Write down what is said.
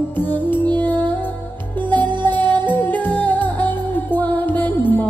Thương nhớ lén lén đưa anh qua bên.